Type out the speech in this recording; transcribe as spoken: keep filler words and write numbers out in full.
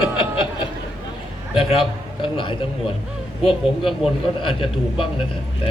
นะครับ ทั้งหลายทั้งมวลพวกผมข้างบนก็อาจจะถูกบ้างนะครับแต่